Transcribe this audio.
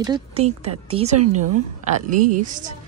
I do think that these are new, at least.